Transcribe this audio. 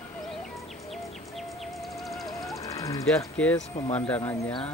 Indah guys pemandangannya.